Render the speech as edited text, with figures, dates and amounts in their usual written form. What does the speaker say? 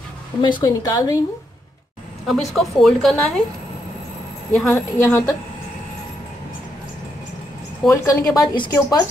मैं इसको निकाल रही हूँ। अब इसको फोल्ड करना है यहाँ तक। फोल्ड करने के बाद इसके ऊपर।